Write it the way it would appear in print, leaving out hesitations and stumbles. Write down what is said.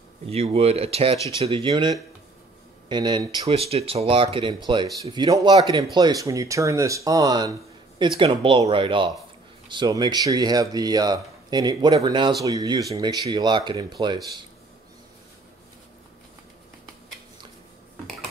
You would attach it to the unit and then twist it to lock it in place. If you don't lock it in place, when you turn this on, it's going to blow right off. So make sure you have the whatever nozzle you're using, make sure you lock it in place.